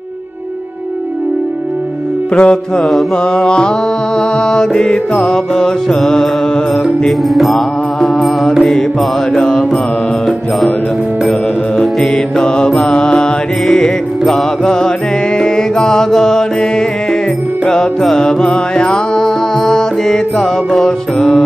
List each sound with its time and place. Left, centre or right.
2.3 s music: centre
2.8 s music: centre
3.3 s music: centre
7.1 s music: centre
8.0 s mantra: centre
9.3 s music: centre
11.2 s mantra: centre
12.7 s music: centre